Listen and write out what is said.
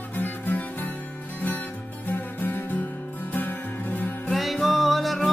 Traigo la